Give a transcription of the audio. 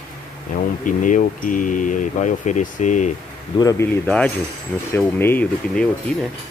É um pneu que vai oferecer durabilidade no seu meio do pneu aqui, né?